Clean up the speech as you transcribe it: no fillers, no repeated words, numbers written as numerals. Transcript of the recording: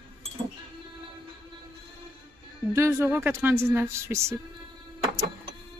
2,99 € celui-ci.